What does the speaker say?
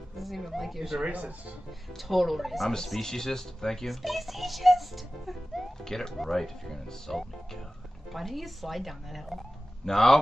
Doesn't even like Yoshi. He's a racist. Total racist. I'm a speciesist, thank you. Speciesist! Get it right if you're going to insult me, God. Why didn't you slide down that hill? No.